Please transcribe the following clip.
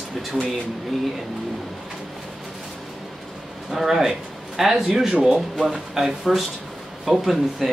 Between me and you. All right. As usual, when I first open the thing,